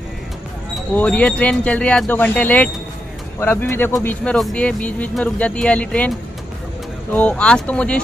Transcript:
और ये ट्रेन चल रही है आज 2 घंटे लेट, और अभी भी देखो बीच में रोक दिए, बीच बीच में रुक जाती है वाली ट्रेन। तो आज तो मुझे इस